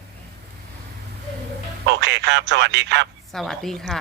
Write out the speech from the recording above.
โอเคครับ สวัสดีครับ สวัสดีค่ะ